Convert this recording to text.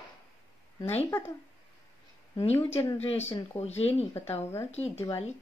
नहीं पता? New generation को ये नहीं पता होगा कि दिवाली।